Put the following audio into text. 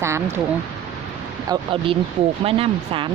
3 ถุง เอาดินปลูกมานำสาม